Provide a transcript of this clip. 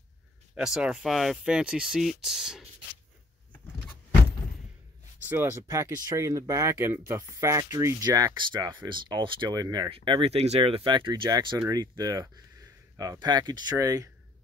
SR5 fancy seats. Still has a package tray in the back, and the factory jack stuff is all still in there. Everything's there. The factory jack's underneath the package tray.